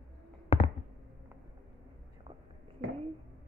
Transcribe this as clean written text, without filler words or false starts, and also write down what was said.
Deixa eu colocar aqui.